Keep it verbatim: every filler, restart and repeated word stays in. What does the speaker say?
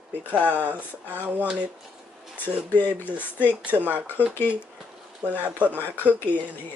because I want it to be able to stick to my cookie when I put my cookie in here.